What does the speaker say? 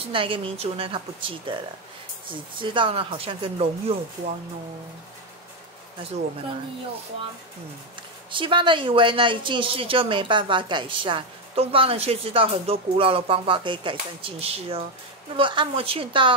是哪一个民族呢？他不记得了，只知道呢，好像跟龙有关哦。那是我们吗？跟你有关。西方人以为呢，一近视就没办法改善，东方人却知道很多古老的方法可以改善近视哦。例如按摩穴道。